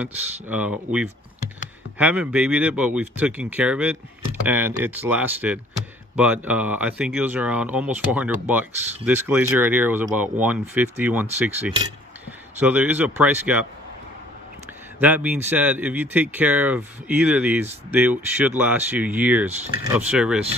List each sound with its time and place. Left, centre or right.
0.0 s speech: centre
15.0 s speech: centre